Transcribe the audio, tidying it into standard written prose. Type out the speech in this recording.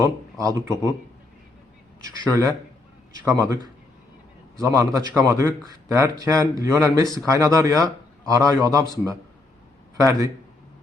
Aldık topu. Çık şöyle. Çıkamadık. Zamanında çıkamadık. Derken Lionel Messi kaynadı araya. Arayo adamsın be. Ferdi.